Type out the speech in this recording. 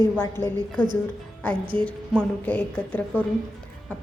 वाटलेली खजूर, अंजीर, मनुके एकत्र करून.